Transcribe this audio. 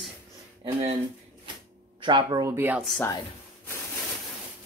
And then Chopper will be outside.